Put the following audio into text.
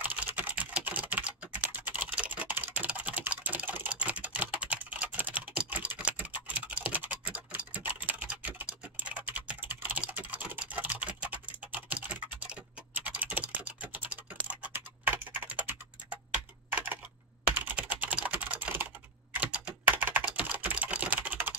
(no speech)